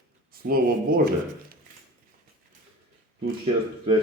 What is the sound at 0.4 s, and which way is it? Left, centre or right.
Speech, right.